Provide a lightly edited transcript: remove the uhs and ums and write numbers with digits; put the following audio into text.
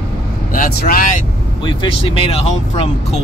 That's right. We officially made it home from